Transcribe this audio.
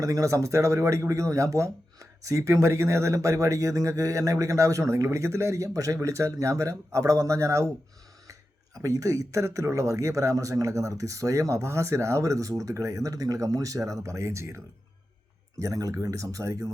നിങ്ങളുടെ സംസ്ഥയുടെ പരിപാടിക്ക് വിളിക്കുന്നു, ഞാൻ പോകാം. CPM ഭരിക്കുന്ന ഏതെങ്കിലും പരിപാടിക്ക് നിങ്ങൾക്ക് എന്നെ വിളിക്കേണ്ട ആവശ്യമുണ്ടോ? നിങ്ങൾ വിളിക്കത്തില്ലായിരിക്കാം, പക്ഷേ വിളിച്ചാൽ ഞാൻ വരാം. അവിടെ വന്നാൽ ഞാനാവും. അപ്പോൾ ഇത്തരത്തിലുള്ള വർഗീയ പരാമർശങ്ങളൊക്കെ നടത്തി സ്വയം അപഹാസ്യരാവരുത് സുഹൃത്തുക്കളെ. എന്നിട്ട് നിങ്ങൾ കമ്മ്യൂണിസ്റ്റുകാരാന്ന് പറയുകയും ചെയ്യരുത്. ജനങ്ങൾക്ക് വേണ്ടി സംസാരിക്കുന്ന.